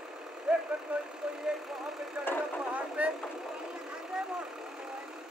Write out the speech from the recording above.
देख सकते हो इसको, ये वहाँ पे चढ़ेगा पहाड़ पे।